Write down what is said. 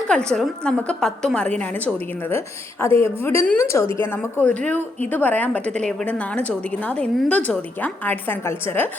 കൾച്ചറും നമുക്ക് 10 മാർക്കിനാണ് ചോദിക്കുന്നത്. അത് എവിടുന്നും ചോദിക്കാം, നമുക്കൊരു ഇത് പറയാൻ പറ്റത്തില്ല എവിടെ നിന്നാണ് ചോദിക്കുന്നത്, അതെന്തും ചോദിക്കാം. Arts and culture.